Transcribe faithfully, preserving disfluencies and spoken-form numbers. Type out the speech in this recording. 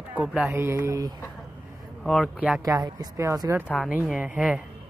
Cobra है यही, और क्या क्या है इस पे। अजगर था नहीं है, है।